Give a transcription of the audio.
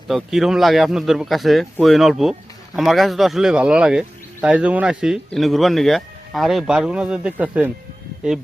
তো কীরকম লাগে আপনাদের কাছে কোয়েন অল্প, আমার কাছে তো আসলে ভালো লাগে, তাই যেমন আইছি এনে ঘুরবার নিগে। আর এই বাসগুলো যে দেখতেছেন, এই।